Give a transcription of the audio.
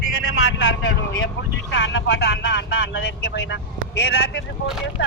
మంచిగానే మాట్లాడతాడు. ఎప్పుడు చూసినా అన్న పాట అన్న అన్న అన్న దగ్గరికి పోయినా ఏ రాత్రి ఫోన్ చేస్తే.